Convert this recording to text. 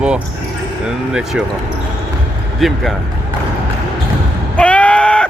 Нічого. Дімка. А!